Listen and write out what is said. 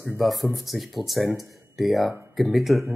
Über 50% der gemittelten